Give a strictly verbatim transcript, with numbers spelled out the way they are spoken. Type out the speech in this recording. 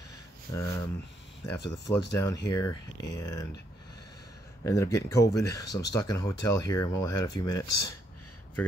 um, after the floods down here, and I ended up getting COVID, so I'm stuck in a hotel here, and while I had a few minutes, figured